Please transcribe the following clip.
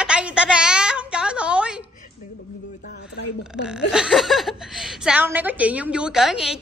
Tay người ta ra, không cho thôi. Đừng đụng người ta, tao đây bực mình. Sao hôm nay có chuyện gì không vui kể nghe.